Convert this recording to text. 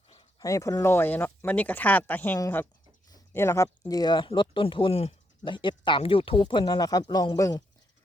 ให้เพิ่นลอยเนาะมันนี่ก็ท่าตะแหงครับ นี่แหละครับเหยื่อลดต้นทุนได้เอ็ดตาม YouTube เพิ่นนั่นแหละครับ ลองเบิ่ง